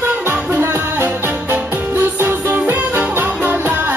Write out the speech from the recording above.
Of the night. This is the rhythm of my life.